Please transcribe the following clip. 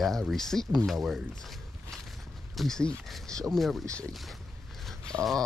I receipting my words. Receipt. Show me a receipt.